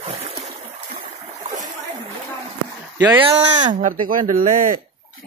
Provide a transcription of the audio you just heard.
Ya iyalah, ngerti kowe ndelik.